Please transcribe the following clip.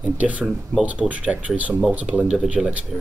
in different multiple trajectories from multiple individual experiences.